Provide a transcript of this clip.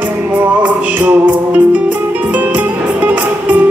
ما شد.